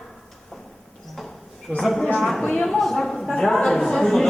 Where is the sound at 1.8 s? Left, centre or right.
Centre.